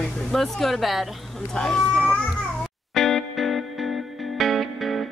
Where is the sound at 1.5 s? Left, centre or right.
Centre.